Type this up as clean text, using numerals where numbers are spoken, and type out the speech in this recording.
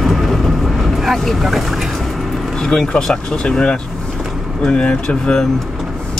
Right, you've got it. She's going cross axle, so we're running out of.